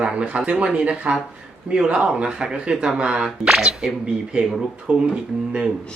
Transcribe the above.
รั้งนะคะ ซึ่งวันนี้นะคะมิวและออกนะคะก็คือจะมา react MV เพลงลูกทุ่งอีกหนึ่ง